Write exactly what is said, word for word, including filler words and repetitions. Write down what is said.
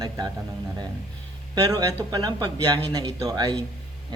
Nagtatanong na rin. Pero eto palang pagbiyahe na ito ay